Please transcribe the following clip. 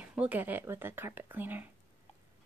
We'll get it with the carpet cleaner.